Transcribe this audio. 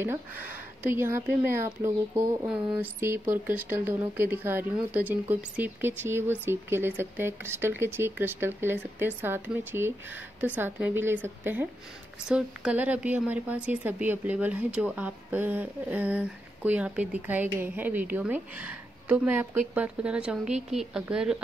लेना। तो यहाँ पे मैं आप लोगों को सीप और क्रिस्टल दोनों के दिखा रही हूँ। तो जिनको सीप के चाहिए वो सीप के ले सकते हैं, क्रिस्टल के चाहिए क्रिस्टल के ले सकते हैं, साथ में चाहिए तो साथ में भी ले सकते हैं। सो कलर अभी हमारे पास ये सभी अवेलेबल हैं जो आप को यहाँ पे दिखाए गए हैं वीडियो में। तो मैं आपको एक बात बताना चाहूँगी कि अगर